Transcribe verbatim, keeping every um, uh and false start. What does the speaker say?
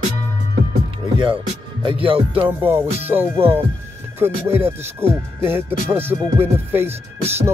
Hey yo, hey yo, Dunbar was so raw. Couldn't wait after school to hit the principal in the face with snow.